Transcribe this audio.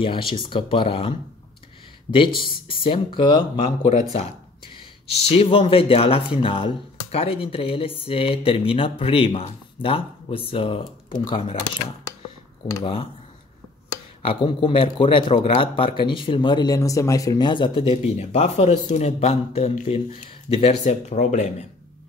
Și scăpăra. Deci semn că m-am curățat. Și vom vedea la final care dintre ele se termină prima. Da? O să pun camera așa, cumva. Acum cu Mercur retrograd, parcă nici filmările nu se mai filmează atât de bine. Ba fără sunet, ba întâmpin diverse probleme.